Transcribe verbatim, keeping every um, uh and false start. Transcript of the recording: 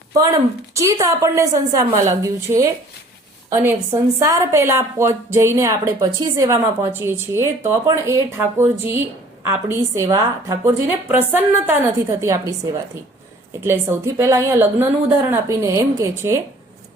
પણ ચિત્ત આપણને સંસારમાં લાગ્યું છે અને સંસાર પહેલા પહોંચ જઈને આપણે પછી સેવામાં પહોંચીએ છીએ, તો પણ એ ઠાકોરજી આપણી સેવા, ઠાકોરજીને પ્રસન્નતા નથી થતી આપણી સેવાથી. એટલે સૌથી પહેલા અહીંયા લગ્નનું ઉદાહરણ આપીને એમ કે છે.